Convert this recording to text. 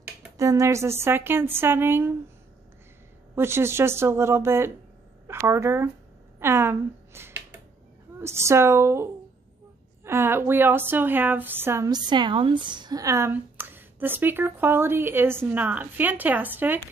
Then there's a second setting, which is just a little bit harder. We also have some sounds. The speaker quality is not fantastic.